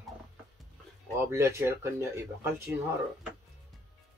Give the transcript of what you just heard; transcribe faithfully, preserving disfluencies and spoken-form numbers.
وبلاتي عليك النائب، عقلتي نهار.